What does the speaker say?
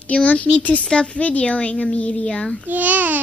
Do you want me to stop videoing, Amelia? Yeah.